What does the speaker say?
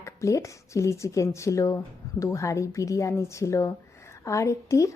এক plate chilli chicken ছিল, 2 হাঁড়ি বিরিয়ানি ছিল, আর একটি